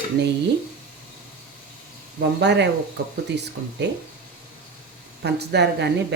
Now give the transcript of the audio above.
నెయ్యి. బొంబాయి రవ్వ ఒక కప్పు తీసుకుంటే పంచదార కానీ.